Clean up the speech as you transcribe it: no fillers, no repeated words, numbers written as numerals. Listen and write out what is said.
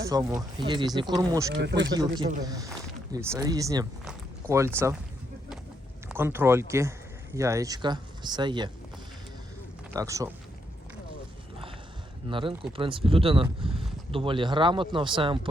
Всьому є різні кормушки, поїлки, дивіться, різні кольця, контрольки, яєчка, все є. Так що на ринку, в принципі, людина доволі грамотна, все вам.